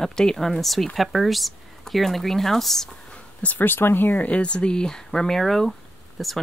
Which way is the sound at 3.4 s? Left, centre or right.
Left.